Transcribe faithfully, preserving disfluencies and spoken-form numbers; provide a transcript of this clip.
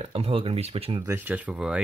I'm probably gonna be switching to this just for variety.